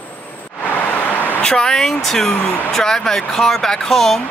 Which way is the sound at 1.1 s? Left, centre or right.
Left.